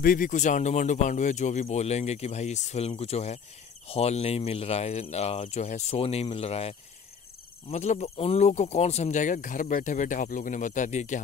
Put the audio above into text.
अभी भी कुछ आंडू मांडू पांडू है जो भी बोलेंगे कि भाई इस फिल्म को जो है हॉल नहीं मिल रहा है, जो है शो नहीं मिल रहा है। मतलब उन लोगों को कौन समझाएगा। घर बैठे बैठे आप लोगों ने बता दिया कि।